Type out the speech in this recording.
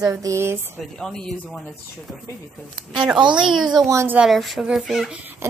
Of these. But you only use the one that's sugar-free because... And only use the ones that are sugar-free. And